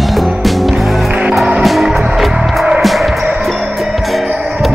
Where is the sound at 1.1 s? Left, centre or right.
Right.